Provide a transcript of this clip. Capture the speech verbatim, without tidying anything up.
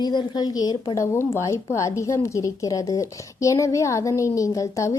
புரிதல்கள் ஏற்படவும் வாய்ப்பு அதிகம் இருக்கிறது. எனவே அதனை நீங்கள் தவிர.